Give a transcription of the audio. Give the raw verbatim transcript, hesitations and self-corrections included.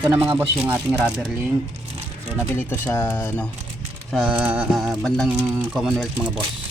Ito na mga boss yung ating rubber link. So nabili ito sa ano sa uh, bandang Commonwealth mga boss.